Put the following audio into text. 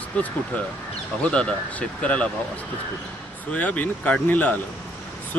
असतोच कुठं? अहो दादा, शेतकऱ्याला भाव असतोच कुठं? सोयाबीन काढणीला आलं.